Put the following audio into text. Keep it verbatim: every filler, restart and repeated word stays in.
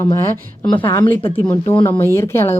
நம்ம ஃபேமிலி பற்றி மட்டும், நம்ம இயற்கை அழகை.